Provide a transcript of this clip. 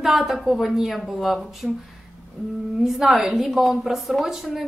Такого не было. В общем, не знаю, либо он просроченный.